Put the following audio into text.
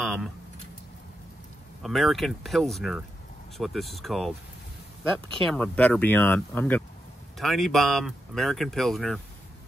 American Pilsner is what this is called. That camera better be on. I'm gonna Tiny Bomb American Pilsner.